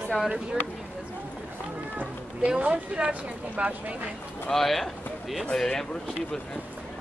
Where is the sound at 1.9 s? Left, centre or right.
Right.